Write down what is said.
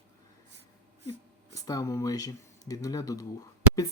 І ставимо межі від 0 до 2.